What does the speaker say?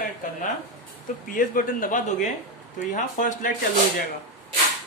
करना तो PS button दबा दोगे तो यहाँ फर्स्ट लाइट चालू हो जाएगा।